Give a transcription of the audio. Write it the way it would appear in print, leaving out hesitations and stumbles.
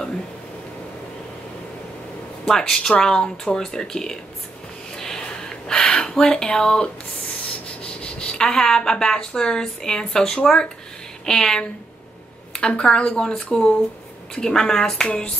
like strong towards their kids. What else? I have a bachelor's in social work, and I'm currently going to school to get my master's.